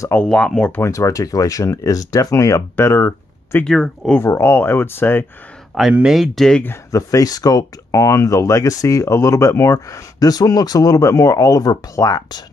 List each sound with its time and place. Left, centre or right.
0.2 s speech: centre
0.7 s speech: left
2.8 s speech: left
3.6 s speech: centre
4.2 s speech: left
5.7 s speech: centre
6.9 s speech: left